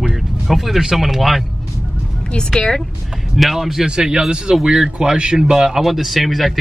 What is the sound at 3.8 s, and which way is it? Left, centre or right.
Speech, centre.